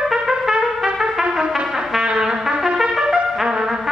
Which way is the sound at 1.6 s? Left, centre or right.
Centre.